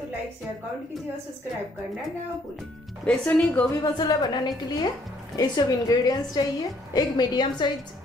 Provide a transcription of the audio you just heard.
तो like, share, comment कीजिए और सब्सक्राइब करना ना भूलें। बेसनी गोभी मसाला बनाने के लिए ये सब इंग्रेडिएंट्स चाहिए। एक मीडियम साइज।